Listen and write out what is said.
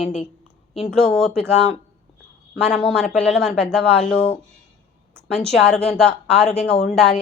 ఇంట్లో ఓపిక, మనము, మన పిల్లలు, మన పెద్దవాళ్ళు మంచి ఆరోగ్యంగా ఉండాలి.